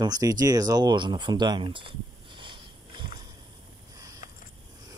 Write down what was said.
Потому что идея заложена, фундамент.